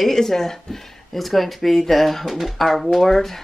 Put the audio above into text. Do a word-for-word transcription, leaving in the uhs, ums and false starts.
Is a is going to be the our ward.